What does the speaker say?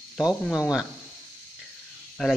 Tốt đúng không ạ? Đây là.